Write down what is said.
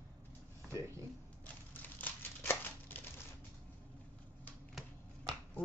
Thank you.